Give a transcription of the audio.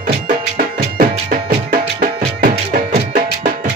(no speech)